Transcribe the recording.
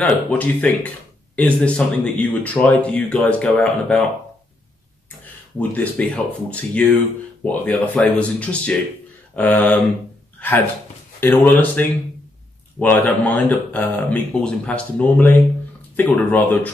What do you think? Is this something that you would try? Do you guys go out and about? Would this be helpful to you? What are the other flavours interest you? In all honesty, well, I don't mind meatballs in pasta normally. I think I would have rather